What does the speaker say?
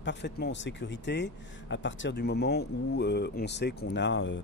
Parfaitement en sécurité à partir du moment où on sait qu'on a